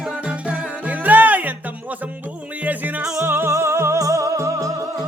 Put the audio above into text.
ఇంద్ర ఎంత మోసం భూమి చేసినావో.